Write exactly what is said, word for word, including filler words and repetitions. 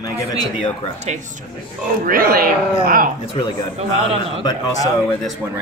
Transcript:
I'm gonna give it to the okra. Taste. Oh, really? Wow. It's really good. Go wild on the Um, but also this one right.